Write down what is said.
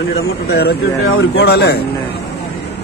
വണ്ടിയുടെ മുട്ട ടയർ വെച്ചിട്ട് അവർ കോടല്ലേ.